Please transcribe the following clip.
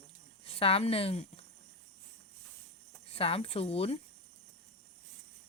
31 30